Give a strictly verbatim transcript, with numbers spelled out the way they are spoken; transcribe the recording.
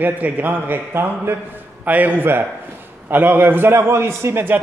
Très, très grand rectangle à air ouvert. Alors, vous allez avoir ici immédiatement.